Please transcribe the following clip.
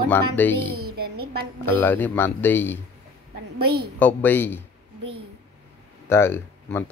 បាន D នេះបាន B ឥឡូវនេះបាន D បាន B អូ B B ទៅ។